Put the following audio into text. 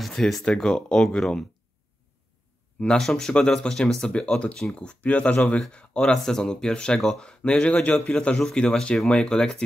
To jest tego ogrom. Naszą przygodę rozpoczniemy sobie od odcinków pilotażowych oraz sezonu pierwszego. No jeżeli chodzi o pilotażówki, to właściwie w mojej kolekcji